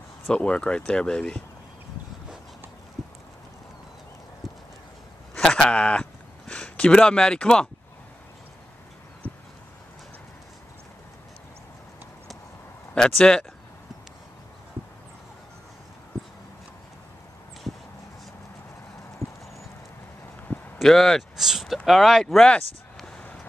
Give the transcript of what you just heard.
Footwork right there, baby. Ha ha. Keep it up, Maddie. Come on. That's it. Good. All right, rest.